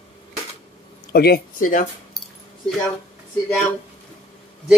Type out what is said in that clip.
Okay, sit down. Sit down. Sit down.